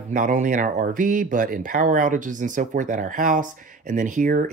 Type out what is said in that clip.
Not only in our RV, but in power outages and so forth at our house. And then here